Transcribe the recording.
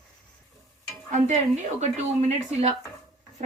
అంతే అండి, ఒక 2 మినిట్స్ ఇలా.